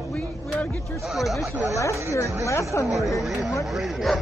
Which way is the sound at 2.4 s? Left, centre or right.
Left.